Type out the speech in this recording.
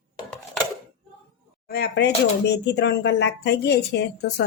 હવે આપણે જો 2થી 3 કલાક થઈ ગઈ છે તો.